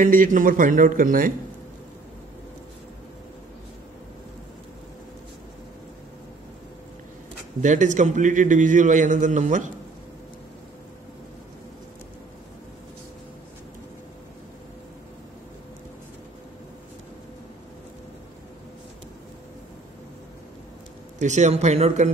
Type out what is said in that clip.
10 digit number find out करना है। That is completely divisible by another number. तो इसे हम फाइंड आउट करने।